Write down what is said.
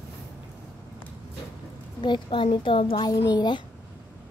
Guys पानी तो अब आ ही नहीं रहा।